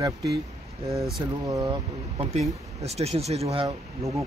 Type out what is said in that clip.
Gravity से pumping station से जो है लोगों।